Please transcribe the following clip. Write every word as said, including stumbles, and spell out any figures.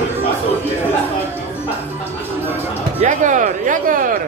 E agora? E agora?